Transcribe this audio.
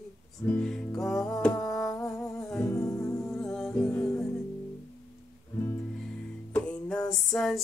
Gone. Ain't no sunshine.